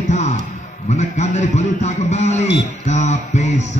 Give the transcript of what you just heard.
Menekan dari Pelita kembali, tapi.